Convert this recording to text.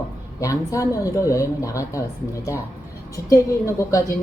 양사면으로 여행을 나갔다 왔습니다. 주택이 있는 곳까지는.